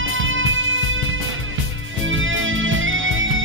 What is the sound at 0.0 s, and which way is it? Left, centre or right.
Music, right.